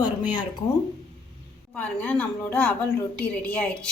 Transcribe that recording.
அருமையாக இருக்கும். பாருங்கள், நம்மளோட அவல் ரொட்டி ரெடி ஆயிடுச்சு.